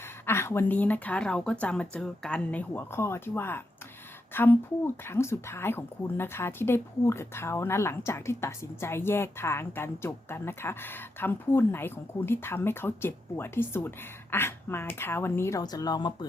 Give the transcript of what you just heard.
อ่ะวันนี้นะคะเราก็จะมาเจอกันในหัวข้อที่ว่า คำพูดครั้งสุดท้ายของคุณนะคะ ที่ได้พูดกับเขานะหลังจากที่ตัดสินใจแยกทางกันจบกันนะคะคำพูดไหนของคุณที่ทำให้เขาเจ็บปวดที่สุดอ่ะมาค่ะวันนี้เราจะลองมาเปิด